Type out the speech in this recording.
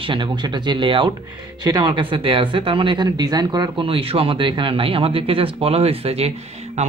এবং সেটা যে লেআউট সেটা আমার কাছে দেওয়া আছে। তার মানে এখানে ডিজাইন করার কোনো ইস্যু আমাদের এখানে নাই। আমাদেরকে জাস্ট বলা হয়েছে যে